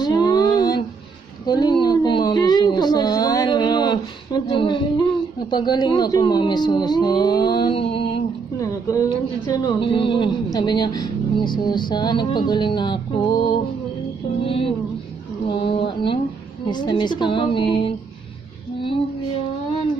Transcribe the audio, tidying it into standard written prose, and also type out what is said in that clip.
Susan. Galing na ako, Mami Susan. Nagpagaling na ako, Mami Susan. Sabi niya, Mami Susan, nagpagaling na ako. Wawa, no? Miss na miss ka namin. Yan.